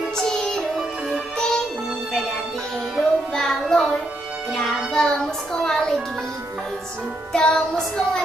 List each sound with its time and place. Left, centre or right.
0.2 s music: centre
3.0 s music: centre
4.9 s a sound: centre
7.3 s child singing: centre